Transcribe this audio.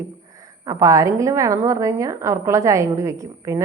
അപ്പോൾ ആരെങ്കിലും വേണമെന്ന് പറഞ്ഞു കഴിഞ്ഞാൽ അവർക്കുള്ള ചായയും കൂടി വെക്കും. പിന്നെ.